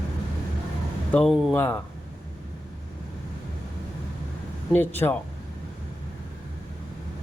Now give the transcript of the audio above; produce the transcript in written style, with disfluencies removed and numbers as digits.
35 26။